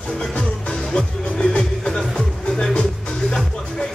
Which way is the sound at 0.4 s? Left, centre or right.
Centre.